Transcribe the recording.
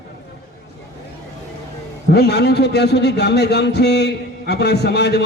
હું માનું છું ત્યાં સુધી ગામે ગામથી આપણા સમાજમાં.